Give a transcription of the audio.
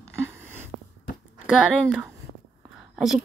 Got in. Así.